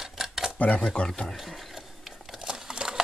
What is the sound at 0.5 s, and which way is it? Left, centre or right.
Speech, left.